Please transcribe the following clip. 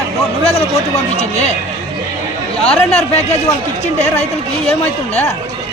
నువ్వే కదా కోర్టు పంపించింది. R&R package వాళ్ళకి ఇచ్చింటే రైతులకి ఏమవుతుండే?